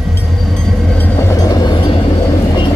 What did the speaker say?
(no speech)